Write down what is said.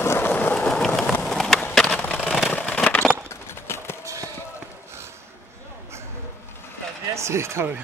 ¿Estás bien? Sí, está bien.